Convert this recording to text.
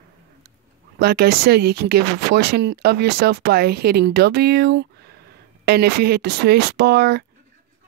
Like I said, you can give a portion of yourself by hitting W, and if you hit the space bar,